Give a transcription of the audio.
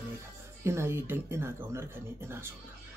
Ka ina yi dan ina ƙaunar ka ne, ina son ka.